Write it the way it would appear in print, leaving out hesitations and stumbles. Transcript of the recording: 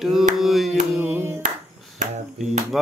To you. Happy.